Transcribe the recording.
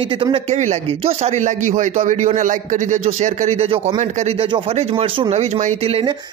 માહિતી તમને કેવી લાગી? જો સારી લાગી હોય તો આ વિડીયોને લાઇક કરી દેજો, શેર કરી દેજો, કોમેન્ટ કરી દેજો. ફરી જ મળશું નવી જ માહિતી લઈને.